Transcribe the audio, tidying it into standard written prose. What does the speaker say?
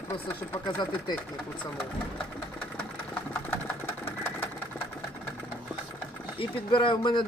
Просто щоб показати техніку саму. І підбираю, в мене.